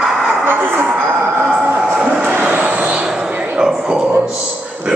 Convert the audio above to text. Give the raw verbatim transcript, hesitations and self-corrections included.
Of course.